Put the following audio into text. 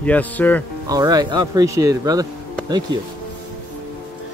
Yes, sir. All right. I appreciate it, brother. Thank you.